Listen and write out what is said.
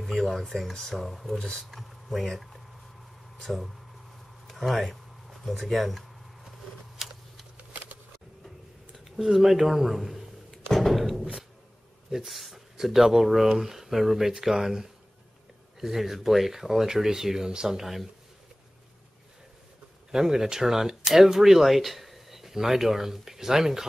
Vlog things, so we'll just wing it. So, hi, once again. This is my dorm room. It's a double room. My roommate's gone. His name is Blake. I'll introduce you to him sometime. And I'm going to turn on every light in my dorm because I'm in college.